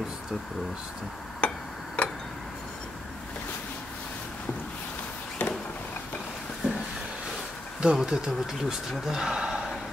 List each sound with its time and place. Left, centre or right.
1.4 s clock: left
2.0 s tick-tock: left
5.4 s a sound: left
7.8 s speech: centre